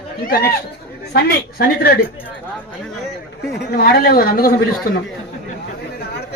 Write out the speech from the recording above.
ఇంకా నెక్స్ట్ సన్నిత్ రెడ్డి, నువ్వు ఆడలేవు కదా, అందుకోసం పిలుస్తున్నాం.